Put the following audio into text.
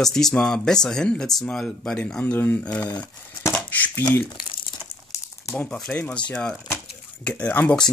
Das diesmal besser hin. Letztes Mal bei den anderen Spiel Bomber Flame, was ich ja Unboxing.